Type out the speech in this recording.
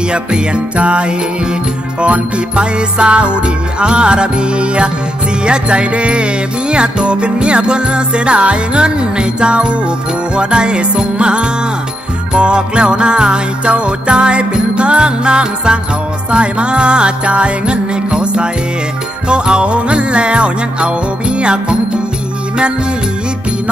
ยเปลี่ยนใจ ก่อนพี่ไปซาอุดีอาระเบีย เสียใจเด้เมียโตเป็นเมียเพิ่นเสียดายเงินให้เจ้าผัวได้ส่งมา บอกแล้วนายเจ้าจ่ายเป็นทางนางสร้างเอาสายมาจ่ายเงินให้เขาใส่ เขาเอาเงินแล้วยังเอาเมียของพี่แม่นอีหลีพี่